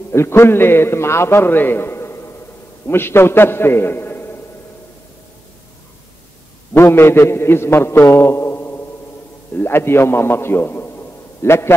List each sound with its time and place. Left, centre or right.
0.1 s a man's voice: left
6.7 s a man's voice: left